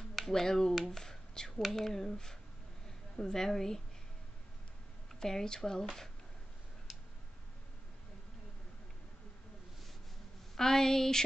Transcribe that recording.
12. 12. Very, very 12. I should.